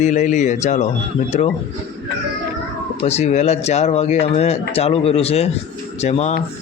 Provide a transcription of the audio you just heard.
લઈ લઈએ. ચાલો મિત્રો, પછી વહેલા 4 વાગે અમે ચાલુ કર્યું છે, જેમાં.